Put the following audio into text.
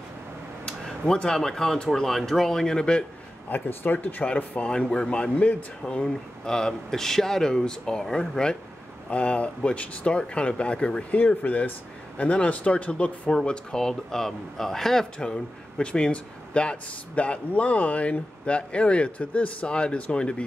Once I have my contour line drawing in a bit, I can start to try to find where my mid-tone the shadows are, right? Which start kind of back over here for this. And then I start to look for what's called a halftone, which means that's that line, that area to this side is going to be